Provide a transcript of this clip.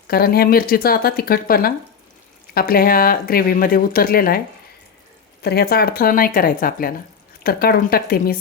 कारण ह्या मिरचीचा आता तिखटपणा आपल्या ह्या ग्रेव्हीमध्ये उतरलेला आहे, तर ह्याचा अडथळा नाही करायचा आपल्याला. तर काढून टाकते मी.